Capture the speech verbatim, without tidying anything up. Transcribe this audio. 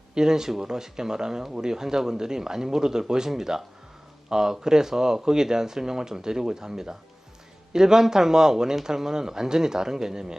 이런 식으로 쉽게 말하면 우리 환자분들이 많이 물어들 보십니다. 어, 그래서 거기에 대한 설명을 좀 드리고자 합니다. 일반 탈모와 원인 탈모는 완전히 다른 개념이에요.